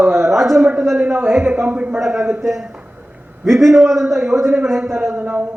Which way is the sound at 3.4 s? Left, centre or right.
Centre.